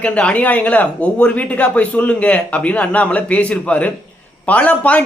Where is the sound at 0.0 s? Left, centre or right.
Centre.